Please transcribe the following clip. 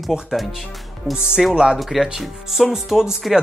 Importante: o seu lado criativo. Somos todos criadores.